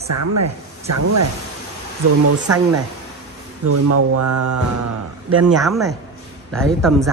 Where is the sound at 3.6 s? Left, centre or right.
Right.